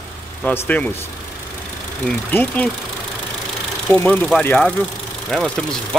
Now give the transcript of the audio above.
Nós temos um duplo comando variável, né? Nós temos